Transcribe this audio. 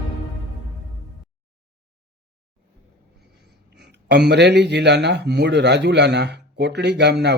અમરેલી જિલ્લાના મૂળ રાજુલાના કોટડી ગામના.